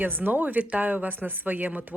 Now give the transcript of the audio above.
Я знову вітаю вас на своєму.